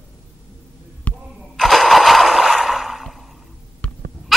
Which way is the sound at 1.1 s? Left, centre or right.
Centre.